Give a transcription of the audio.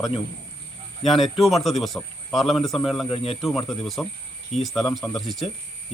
പറഞ്ഞു, ഞാൻ ഏറ്റവും അടുത്ത ദിവസം, പാർലമെൻറ്റ് സമ്മേളനം കഴിഞ്ഞ് ഏറ്റവും അടുത്ത ദിവസം ഈ സ്ഥലം സന്ദർശിച്ച്.